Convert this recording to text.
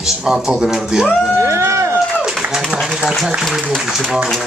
Siobhan pulled it out of the air. Yeah! I think that technically means that Siobhan.